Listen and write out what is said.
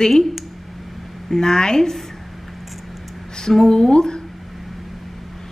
See? Nice. Smooth.